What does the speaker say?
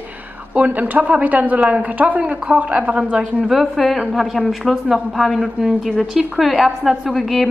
Und im Topf habe ich dann so lange Kartoffeln gekocht, einfach in solchen Würfeln. Und habe ich am Schluss noch ein paar Minuten diese Tiefkühlerbsen dazu gegeben.